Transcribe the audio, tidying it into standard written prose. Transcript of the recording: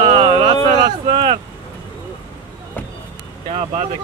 Raj sir, Raj sir, क्या बात है।